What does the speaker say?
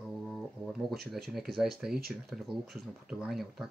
Moguće da će neki zaista ići na to neko luksuzno putovanje u